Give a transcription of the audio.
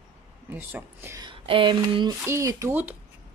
И все. И тут.